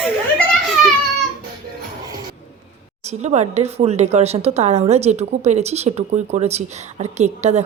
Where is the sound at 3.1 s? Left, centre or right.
Right.